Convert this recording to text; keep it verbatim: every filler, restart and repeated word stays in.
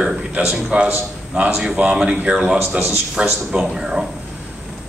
It doesn't cause nausea, vomiting, hair loss, doesn't suppress the bone marrow.